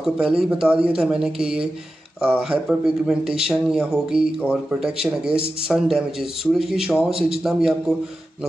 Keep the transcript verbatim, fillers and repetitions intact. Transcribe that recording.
आपको पहले ही बता दिया था मैंने कि ये हाइपर पिगमेंटेशन या होगी और protection against sun damages, सूरज की शुआओं से जितना भी आपको।